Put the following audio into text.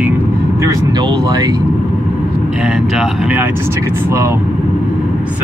There was no light, and I mean, I just took it slow.